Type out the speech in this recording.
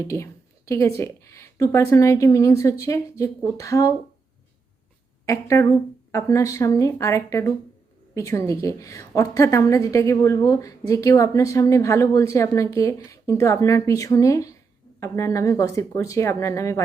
ঠিক আছে? Two personality meanings হচ্ছে যে কোথাও একটা রূপ আপনার সামনে আর একটা রূপ পিছন দিকে। অর্থাৎ আমরা যেটাকে বলবো যে কেউ আপনার সামনে ভালো বলছে আপনাকে, কিন্তু আপনার পিছনে আপনার নামে গসিপ করছে, আপনার নামে।